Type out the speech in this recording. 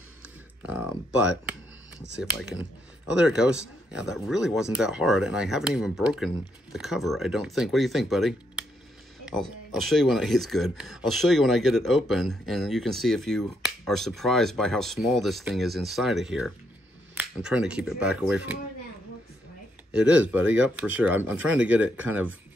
But let's see if I can, oh, there it goes. Yeah, that really wasn't that hard, and I haven't even broken the cover, I don't think. What do you think, buddy? I'll show you when it's good. I'll show you when I get it open, and you can see if you are surprised by how small this thing is inside of here. I'm trying to keep it back away from. It is, buddy. Yep, for sure. I'm trying to get it kind of